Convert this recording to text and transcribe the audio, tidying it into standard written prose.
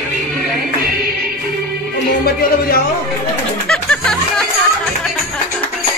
मोमबत्ती तो बुझाओ।